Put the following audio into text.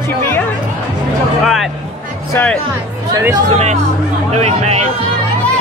Video? Alright, so this is a mess that we've made.